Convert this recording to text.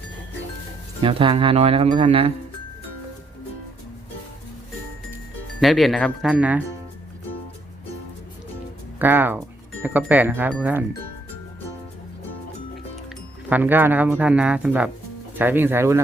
แนวทางฮานอยนะครับทุกท่านนะ เลขเด่นนะครับทุกท่านนะ9แล้วก็8นะครับทุกท่าน 1,900นะครับทุกท่านนะสำหรับสายวิ่งสายรุ่นนะ